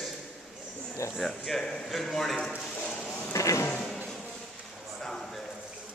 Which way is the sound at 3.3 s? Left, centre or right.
Left.